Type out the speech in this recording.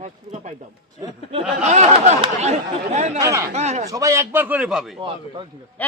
না, সবাই একবার করে পাবে।